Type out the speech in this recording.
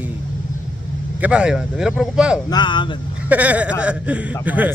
¿Qué pasa, Iván? ¿Te miro preocupado? No, hombre. Estamos al